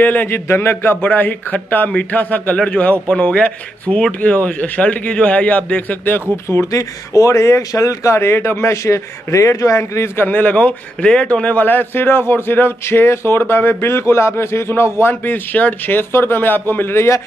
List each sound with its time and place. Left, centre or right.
0.0 s a man's voice: left
0.3 s speech: left
1.0 s a man's voice: left
6.3 s speech: left
6.7 s speech: left
10.2 s a man's voice: left
11.6 s speech: left
16.1 s speech: left